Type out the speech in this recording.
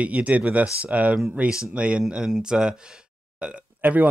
You did with us recently, and everyone.